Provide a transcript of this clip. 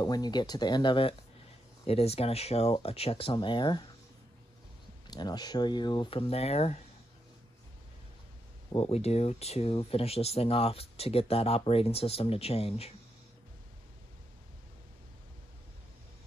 But when you get to the end of it, it is going to show a checksum error. And I'll show you from there what we do to finish this thing off to get that operating system to change.